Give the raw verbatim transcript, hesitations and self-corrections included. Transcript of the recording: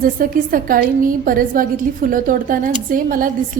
जसं की सकाळी मी परसबागेतली फुलं तोडताना जे मला दिसलं.